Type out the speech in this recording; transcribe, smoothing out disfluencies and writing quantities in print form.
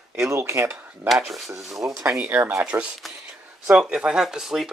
A little camp mattress. This is a little tiny air mattress. So if I have to sleep